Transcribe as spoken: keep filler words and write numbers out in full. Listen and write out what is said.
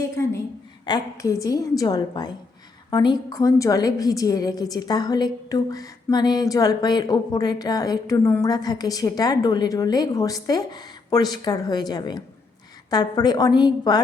এখানে এক কেজি জলপাই অনেকক্ষণ জলে ভিজিয়ে রেখেছি, তাহলে একটু মানে জলপাইয়ের ওপরেটা একটু নোংরা থাকে, সেটা ডলে ডলে ঘষতে পরিষ্কার হয়ে যাবে। তারপরে অনেকবার।